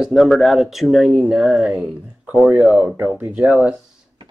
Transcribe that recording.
It's numbered out of 299. Corio, don't be jealous.